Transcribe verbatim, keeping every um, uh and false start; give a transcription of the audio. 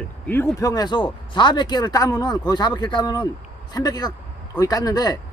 일곱 평에서 사백 개를 따면은 거의 사백 개를 따면은 삼백 개가 거의 땄는데.